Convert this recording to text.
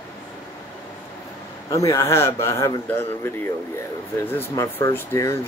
I mean, I have, but I haven't done a video yet. This is my first Derringer.